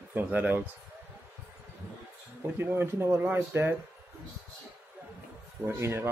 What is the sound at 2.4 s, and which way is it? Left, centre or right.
Speech, right.